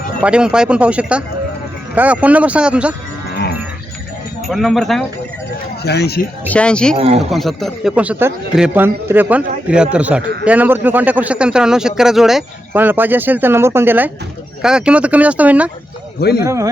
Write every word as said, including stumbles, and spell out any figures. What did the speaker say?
पाठीमागून पाय पण पाहू शकता. काका, फोन नंबर सांगा तुमचा. फोन नंबर सांगा. शहाऐंशी शहाऐंशी एकोणसत्तर एकोणसत्तर त्रेपन्न त्रेपन्न त्र्याहत्तर साठ. या नंबर तुम्ही कॉन्टॅक्ट करू शकता मित्रांनो. शेतकऱ्या जोड आहे. कोणाला पाहिजे असेल तर नंबर पण दिला आहे. काका, किंमत कमी जास्त होईल ना? होईल ना.